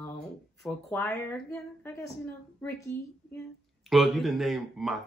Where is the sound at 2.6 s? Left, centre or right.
Centre.